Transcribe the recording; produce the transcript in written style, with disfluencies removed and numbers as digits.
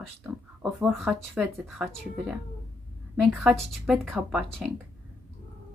Պաշտում, ով որ խաչվեց այդ խաչի վրա։ Մենք խաչ չպետք է պաչենք։